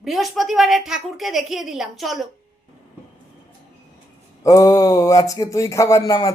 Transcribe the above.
বৃহস্পতিবারের ঠাকুরকে দেখিয়ে দিলাম, চলো। ও, আজকে তুই খাবার নামা।